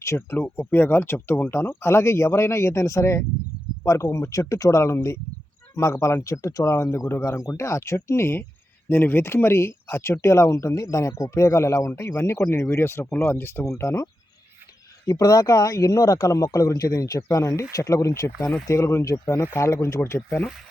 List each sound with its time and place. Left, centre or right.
0.2 s speech: left
13.7 s speech: left
15.1 s speech: left